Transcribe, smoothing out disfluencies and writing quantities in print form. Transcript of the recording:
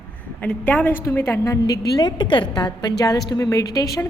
आणि त्यावेळेस तुम्ही त्यांना निग्लेक्ट करतात. पण ज्यावेळेस तुम्ही मेडिटेशन